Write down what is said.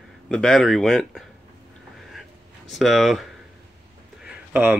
The battery went. So,